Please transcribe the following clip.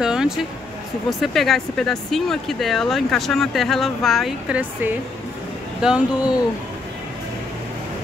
Se você pegar esse pedacinho aqui dela, encaixar na terra, ela vai crescer, dando